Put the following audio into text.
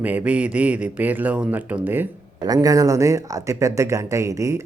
Maybe ఇది రిపేర్లో ఉన్నట్టుంది. తెలంగాణలోనే అతిపెద్ద గంట ఇది.